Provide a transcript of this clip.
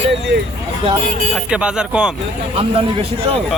আজকে বাজার কম, আমদানি বেশি তো।